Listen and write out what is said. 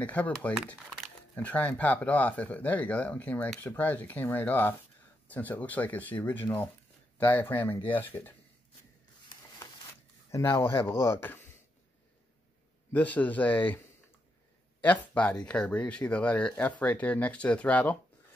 The cover plate and try and pop it off. There you go, that one came right. Surprised it came right off, since it looks like it's the original diaphragm and gasket. And now we'll have a look. This is a F-body carburetor. You see the letter F right there next to the throttle.